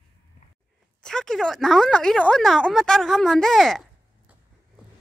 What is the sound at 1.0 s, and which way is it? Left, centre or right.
Speech, centre.